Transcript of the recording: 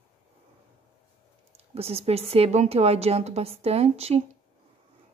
Vocês percebam que eu adianto bastante.